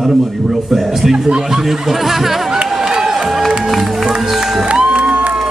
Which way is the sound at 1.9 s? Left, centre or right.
Centre.